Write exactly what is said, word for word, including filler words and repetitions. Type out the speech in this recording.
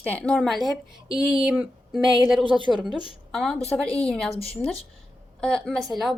İşte normalde hep iyiyim m'leri uzatıyorumdur. Ama bu sefer iyiyim yazmışımdır. Ee, mesela.